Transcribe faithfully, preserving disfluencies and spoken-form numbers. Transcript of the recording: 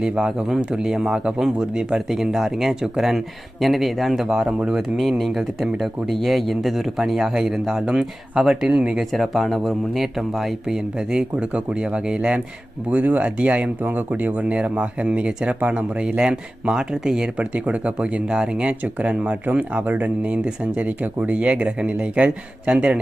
தெளிவாகவும் துல்லியமாகவும் உறுதிப்படுத்துகின்றாருங்க சுக்கிரன். எனவே தான் இந்த வாரம் முழுவதுமே நீங்கள் திட்டமிடக்கூடிய எந்ததொரு பணியாக இருந்தாலும் அவற்றில் மிகச்சிறப்பான ஒரு முன்னேற்றம் வாய்ப்பு என்பது கொடுக்கக்கூடிய வகையில் புது அத்தியாயம் துவங்கக்கூடிய ஒரு நேரமாக மிகச்சிறப்பான முறையில் மாற்றத்தை ஏற்படுத்தி கொடுக்க போகின்றாருங்க சுக்கிரன் மற்றும் அவருடன் இணைந்து சஞ்சரிக்கக்கூடிய கிரக நிலைகள் சந்திரன்.